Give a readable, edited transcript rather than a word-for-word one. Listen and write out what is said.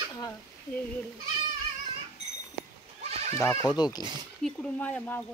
हा, हे व्हिडिओ. दाखवतो की. इकडून माझ्या मागून.